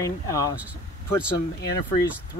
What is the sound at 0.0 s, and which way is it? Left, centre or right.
Speech, centre.